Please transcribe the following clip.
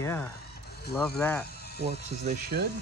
Yeah, love that. Works as they should.